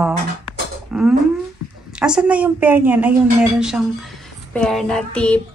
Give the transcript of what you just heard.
Asan na yung pair niyan? Ayun, meron siyang pair na tip.